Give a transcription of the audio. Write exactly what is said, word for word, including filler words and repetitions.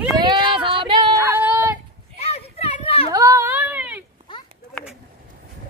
ஏ சாமி.